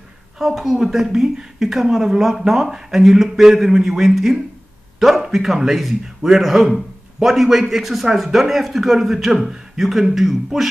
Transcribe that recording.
How cool would that be? You come out of lockdown and you look better than when you went in. Don't become lazy. We're at home. Body weight exercise. You don't have to go to the gym. You can do push.